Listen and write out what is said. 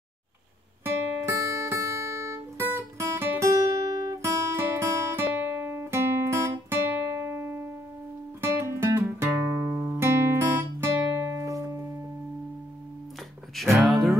A child.